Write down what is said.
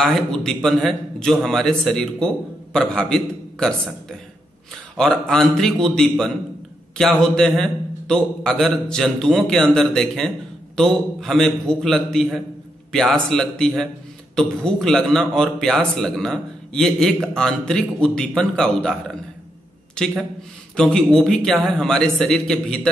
बाह्य उद्दीपन है जो हमारे शरीर को प्रभावित कर सकते हैं। और आंतरिक उद्दीपन क्या होते हैं? तो अगर जंतुओं के अंदर देखें तो हमें भूख लगती है, प्यास लगती है। तो भूख लगना और प्यास लगना ये एक आंतरिक उद्दीपन का उदाहरण है, ठीक है, क्योंकि वो भी क्या है, हमारे शरीर के भीतर।